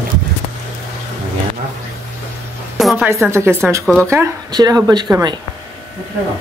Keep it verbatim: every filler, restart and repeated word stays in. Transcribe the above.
Não faz tanta questão de colocar? Tira a roupa de cama aí. Não tira não.